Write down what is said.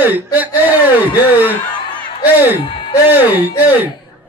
Hey, hey, hey, hey, hey, hey.